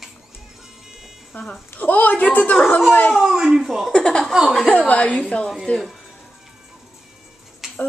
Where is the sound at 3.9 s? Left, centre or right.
Centre.